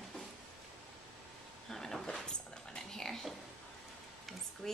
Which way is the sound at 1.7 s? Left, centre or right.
Centre.